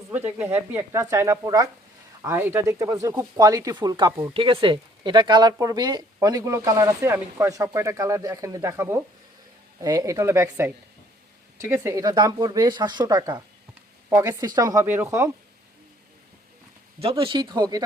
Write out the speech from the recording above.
এখানে হেভি একটা China product. আর এটা দেখতে পাচ্ছেন খুব কোয়ালিটিফুল কাপড়, ঠিক আছে। এটা কালার পড়বে, অনেকগুলো কালার আছে, আমি সব কয়টা কালার এখানে দেখাবো। এটা হলো ব্যাক সাইড, ঠিক আছে। এটা দাম পড়বে 700 টাকা। পকেট সিস্টেম হবে এরকম, যত শীত হোক এটা।